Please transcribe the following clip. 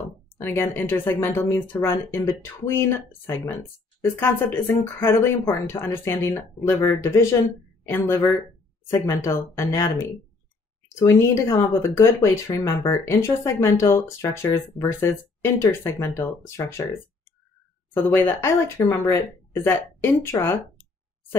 And again, intersegmental means to run in between segments. This concept is incredibly important to understanding liver division and liver segmental anatomy. So we need to come up with a good way to remember intrasegmental structures versus intersegmental structures. So the way that I like to remember it is that intrasegmental